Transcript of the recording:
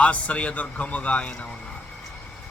ఆశ్రయదుర్గముగా ఆయన ఉన్నాడు.